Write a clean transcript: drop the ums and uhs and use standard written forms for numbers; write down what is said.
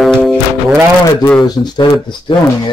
But what I want to do is, instead of distilling it,